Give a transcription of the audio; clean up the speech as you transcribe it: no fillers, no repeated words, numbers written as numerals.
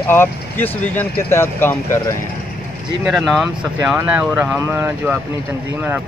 आप किस विजन के तहत काम कर रहे हैं? जी, मेरा नाम सफ़ियान है और हम जो अपनी तंजीम है।